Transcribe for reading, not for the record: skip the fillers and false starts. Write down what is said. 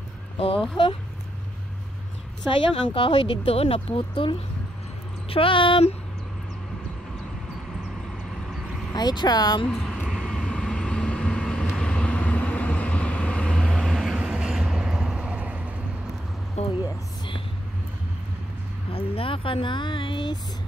Oho. Sayang ang kahoy dito, oh, naputol. Tram. Hi, Tram. Oh yes. Hala ka nice.